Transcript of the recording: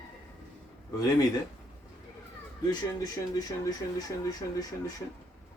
Öyle miydi? Düşün, düşün, düşün, düşün, düşün, düşün, düşün, düşün.